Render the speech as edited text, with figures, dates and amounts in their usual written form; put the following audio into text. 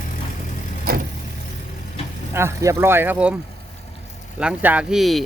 อ่ะเรียบร้อยครับผม หลังจากที่